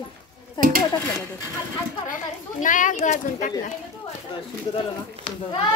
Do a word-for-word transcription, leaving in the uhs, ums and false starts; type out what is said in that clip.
काय खवा टाकला का? नाही अगं, अजून टाकला. शिंद झालं ना, शिंद.